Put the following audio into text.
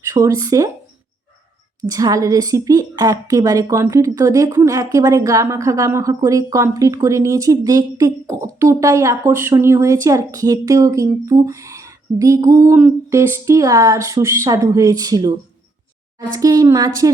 সর্ষে ঝাল রেসিপি একেবারে কমপ্লিট। তো দেখুন, একেবারে গা মাখা গা মাখা করে কমপ্লিট করে নিয়েছি। দেখতে কতটাই আকর্ষণীয় হয়েছে আর খেতেও কিন্তু দ্বিগুণ টেস্টি আর সুস্বাদু হয়েছিল। আজকে এই মাছের।